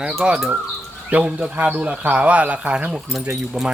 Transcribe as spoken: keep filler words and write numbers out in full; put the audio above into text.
นะก็เดี๋ยวเดี๋ยวผมจะพาดูราคาว่าราคาทั้งหมดมันจะอยู่ประมาณ